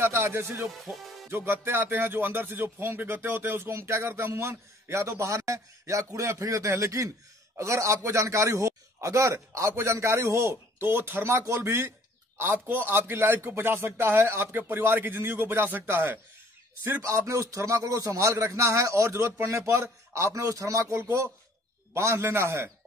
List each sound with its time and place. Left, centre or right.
0.0 s speech: right
0.7 s speech: centre
1.3 s speech: right
17.0 s speech: right